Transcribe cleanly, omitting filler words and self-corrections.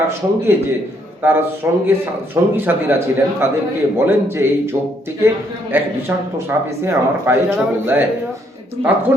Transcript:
তার সঙ্গে সঙ্গী সাথীরা ছিলেন তাদেরকে বলেন যে এই ঝোপ থেকে এক বিষাক্ত সাপ এসে আমার পায়ে ছোবল দেয়। তাৎক্ষণিক।